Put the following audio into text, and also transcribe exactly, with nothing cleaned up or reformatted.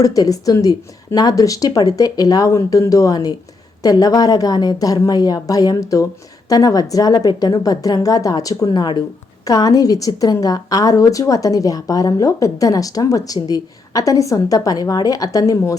తెలుస్తుంది నా దృష్టి పడితే ఎలా ఉంటుందో అని. తెల్లవారగానే ధర్మయ్య భయంతో తన వజ్రాల పెట్టెను భద్రంగా దాచుకున్నాడు. కానీ విచిత్రంగా ఆ రోజు అతని వ్యాపారంలో పెద్ద నష్టం వచ్చింది. అతని సొంత పనివాడే అతన్ని మోసం.